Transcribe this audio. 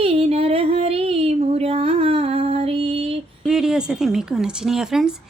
Narahari Murari. Videos అయితే మీకు నచ్చినాయా friends?